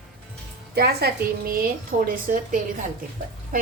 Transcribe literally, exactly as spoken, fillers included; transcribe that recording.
त्यासाठी मी थोडंसं तेल घालते.